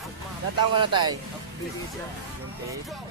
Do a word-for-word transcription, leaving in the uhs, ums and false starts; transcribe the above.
Ilang taon ka na, tay? twenty-eight na. twenty-eight.